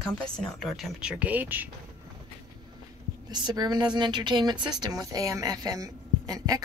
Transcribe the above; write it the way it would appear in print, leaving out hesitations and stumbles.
Compass and outdoor temperature gauge. The Suburban has an entertainment system with AM, FM, and